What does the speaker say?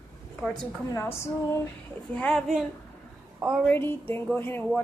Part 2 coming out soon. If you haven't already, then go ahead and watch.